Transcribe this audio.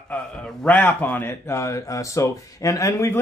wrap on it. And we've